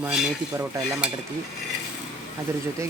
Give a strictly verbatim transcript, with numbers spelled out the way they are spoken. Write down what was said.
ಮೇಥಿ ಪರೋಟ ಎಲ್ಲ ಮಾಡಿರ್ತೀವಿ. ಅದ್ರ ಜೊತೆಗೆ.